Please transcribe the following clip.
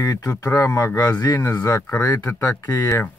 9 утра, магазины закрыты такие.